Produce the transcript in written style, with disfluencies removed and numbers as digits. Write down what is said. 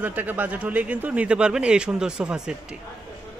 টাকা বাজেট হলেই কিন্তু নিতে পারবেন এই সুন্দর সোফা সেটটি।